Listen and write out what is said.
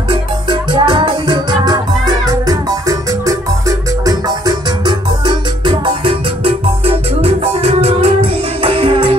(no speech)